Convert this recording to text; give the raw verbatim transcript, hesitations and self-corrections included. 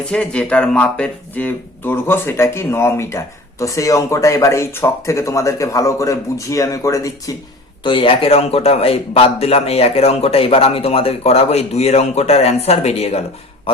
যেটার মাপের যে দৈর্ঘ্য সেটা কি ন মিটার। তো সেই অঙ্কটা এবার এই ছক থেকে তোমাদেরকে ভালো করে বুঝিয়ে আমি করে দিচ্ছি। তো এই একের অঙ্কটা এই বাদ দিলাম, এই একের অঙ্কটা এবার আমি তোমাদের করাবো। এই দুইয়ের অঙ্কটার অ্যান্সার বেরিয়ে গেল।